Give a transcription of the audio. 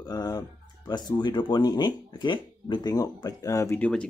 Pasu hidroponik ni. Okey, boleh tengok video Pakcik.